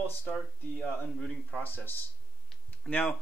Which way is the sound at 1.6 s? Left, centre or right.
Left.